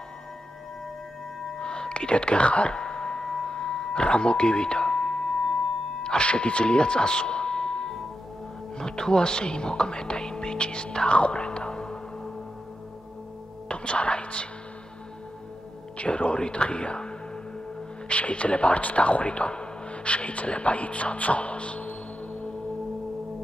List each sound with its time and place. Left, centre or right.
1.6 s a sound: left
8.7 s speech: centre
13.7 s speech: left
16.0 s speech: left